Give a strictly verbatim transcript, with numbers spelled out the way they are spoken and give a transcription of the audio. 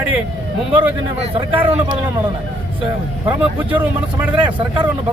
ಮಾಡಿ ಮುಂಬರುವ ದಿನ ಸರ್ಕಾರವನ್ನು ಬದಲಾವಣೆ ಮಾಡೋಣ. ಸ- ಪರಮ ಪೂಜ್ಯರು ಮನಸ್ಸು ಮಾಡಿದ್ರೆ ಸರ್ಕಾರವನ್ನು.